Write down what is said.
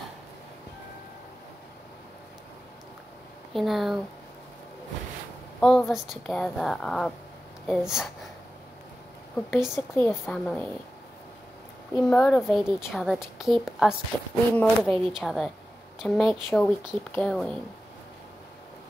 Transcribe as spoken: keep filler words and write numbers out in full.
You know, all of us together are, is, we're basically a family. We motivate each other to keep us, we motivate each other to make sure we keep going.